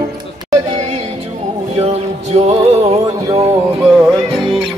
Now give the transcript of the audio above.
جویم جان یابم.